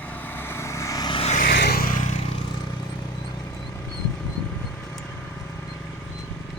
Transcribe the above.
(no speech)